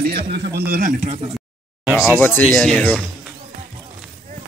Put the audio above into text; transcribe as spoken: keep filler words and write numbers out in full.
हामी आफ्नो आँखा बन्द गरेर हामी प्रार्थना। अब चाहिँ यहाँनिर।